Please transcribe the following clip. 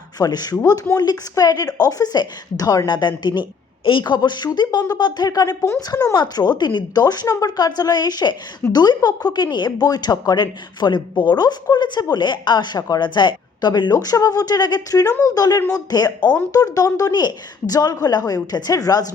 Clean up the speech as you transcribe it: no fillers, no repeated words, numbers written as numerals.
ফলে সুবোধ মল্লিক স্কোয়ারের অফিসে ধর্ণা দেন তিনি। এই খবর সুদীপ বন্দ্যোপাধ্যায়ের কানে পৌঁছানো মাত্র তিনি 10 নম্বর কার্যালয়ে এসে দুই পক্ষকে নিয়ে বৈঠক করেন। ফলে বরফ গলেছে বলে আশা করা যায়। তবে লোকসভা ভোটের আগে তৃণমূল দলের মধ্যে অন্তর্দ্বন্দ্ব নিয়ে জলঘোলা হয়ে উঠেছে।